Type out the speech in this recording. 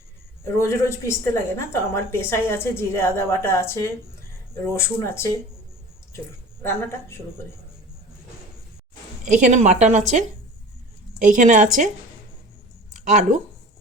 রোজ রোজ পিষতে লাগে না, তো আমার পেশাই আছে, জিরে আদা বাটা আছে, রসুন আছে। চলুন রান্নাটা শুরু করি। এখানে মাটন আছে, এইখানে আছে আলু।